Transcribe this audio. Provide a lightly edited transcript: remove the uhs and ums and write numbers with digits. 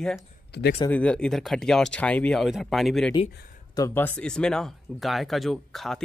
है। तो देख सकते हैं इधर खटिया और छाई भी है और इधर पानी भी रेडी। तो बस इसमें ना गाय का जो खाती।